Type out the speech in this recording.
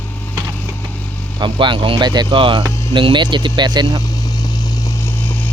ความกว้างของใบแท็กก็1เมตร78เซนครับ